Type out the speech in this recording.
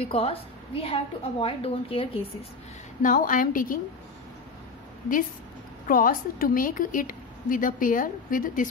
Because we have to avoid don't care cases. Now I am taking this cross to make it with a pair with this.